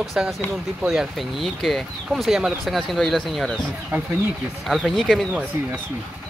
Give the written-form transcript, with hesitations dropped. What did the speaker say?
Están haciendo un tipo de alfeñique. ¿Cómo se llama lo que están haciendo ahí las señoras? Alfeñiques. Alfeñique mismo es. Sí, así.